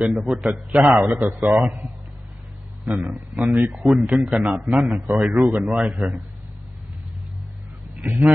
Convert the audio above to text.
เป็นพระพุทธเจ้าแล้วก็สอน นั่นมันมีคุณถึงขนาดนั้นก็ให้รู้กันไว้เถอะ